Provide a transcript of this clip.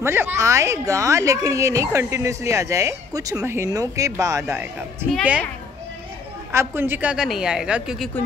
मतलब आएगा लेकिन ये नहीं कंटिन्यूसली आ जाए, कुछ महीनों के बाद आएगा, ठीक है। अब कुंजिका का नहीं आएगा क्योंकि